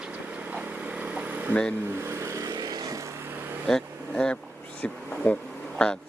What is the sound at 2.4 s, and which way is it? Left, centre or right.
Vehicle, right.